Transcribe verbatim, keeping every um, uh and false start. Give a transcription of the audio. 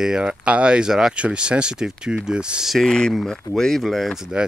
Their eyes are actually sensitive to the same wavelengths that